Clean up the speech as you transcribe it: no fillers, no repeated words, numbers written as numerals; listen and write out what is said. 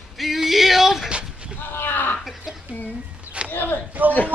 Do you yield? Damn it! Go.